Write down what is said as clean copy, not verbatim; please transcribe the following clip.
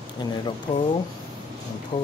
And it'll pull and pull.